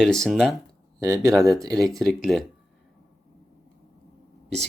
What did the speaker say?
İçerisinden bir adet elektrikli.